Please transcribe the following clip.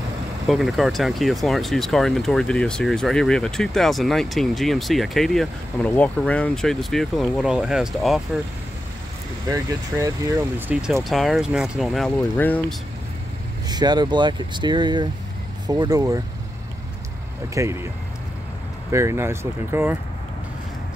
Welcome to Cartown Kia Florence Used Car Inventory Video Series. Right here we have a 2019 GMC Acadia. I'm going to walk around and show you this vehicle and what all it has to offer. Very good tread here on these detailed tires mounted on alloy rims. Shadow black exterior, four-door Acadia. Very nice looking car.